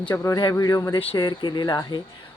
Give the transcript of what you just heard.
तुमच्याबरोबर ह्या व्हिडिओमध्ये शेअर केलेला आहे.